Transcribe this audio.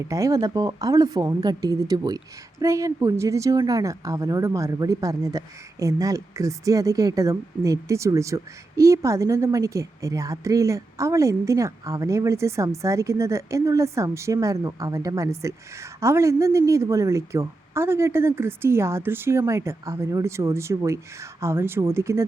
ഏട്ടായി വന്നപ്പോൾ അവൾ phone cut ചെയ്തിട്ട് പോയി. റെയ്ഹാൻ പുഞ്ചിരിച്ചുകൊണ്ടാണ് അവനോട് മറുപടി പറഞ്ഞത്. എന്നാൽ ക്രിസ്റ്റി അത് കേട്ടതും നെറ്റി ചുളിച്ചു. ഈ 11 മണിക്ക് രാത്രിയിൽ അവൾ എന്തിനാ അവനെ വിളിച്ച് സംസാരിക്കുന്നത് എന്നുള്ള സംശയമായിരുന്നു അവന്റെ മനസ്സിൽ. അവൾ എന്നും നിന്നെ ഇതുപോലെ വിളിക്കുമോ? അത് കേട്ടതും ക്രിസ്റ്റി യാദൃശ്ചികമായിട്ട് അവനോട് ചോദിച്ചു പോയി. അവൻ ചോദിക്കുന്നത്.